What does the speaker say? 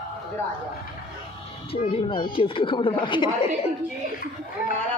इधर आ गया। चोरी बना रखी है उसको कपड़े पा के।